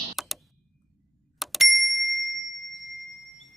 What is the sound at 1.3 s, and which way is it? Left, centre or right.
Doorbell, centre.